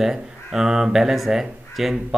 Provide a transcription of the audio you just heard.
है, बैलेंस है, चेंज।